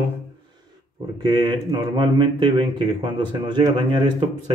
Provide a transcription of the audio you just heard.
Porque normalmente ven que cuando se nos llega a dañar esto, pues